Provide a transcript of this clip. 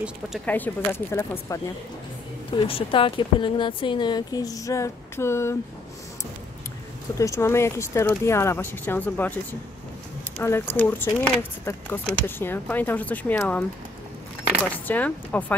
Poczekajcie, bo zaraz mi telefon spadnie. Tu jeszcze takie pielęgnacyjne jakieś rzeczy. Co tu jeszcze mamy? Jakieś te Rodiala właśnie chciałam zobaczyć. Ale kurczę, nie chcę tak kosmetycznie. Pamiętam, że coś miałam. Zobaczcie. O,